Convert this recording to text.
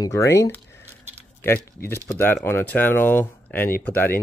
Green. Okay, you just put that on a terminal and you put that in.